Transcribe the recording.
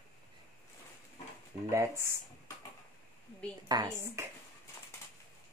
Let's Begin. Ask.